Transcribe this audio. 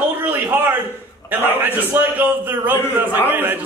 Pulled really hard, and like I just let go of the rope, and I was like, wait, I just.